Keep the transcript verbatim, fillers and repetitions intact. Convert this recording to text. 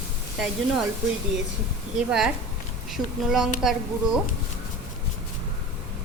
তাই জন্য অল্পই দিয়েছি। এবার শুকনো লঙ্কার গুঁড়ো।